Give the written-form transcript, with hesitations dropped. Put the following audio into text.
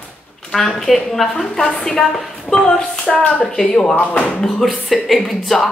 Anche una fantastica borsa, perché io amo le borse e i pigiami.